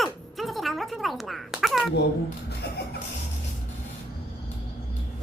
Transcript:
창수 씨 다음으로 창조가 되겠습니다. 이거 하고.